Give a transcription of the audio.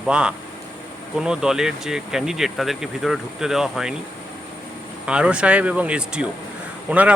বা কোনো দলের যে ক্যান্ডিডেট তাদেরকে ভিতরে ঢুকতে দেওয়া হয়নি। আরও সাহেব এবং এসডিও ওনারা।